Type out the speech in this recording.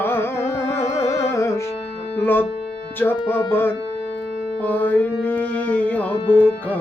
লজ্জা পাবার পাইনি অবকাশ।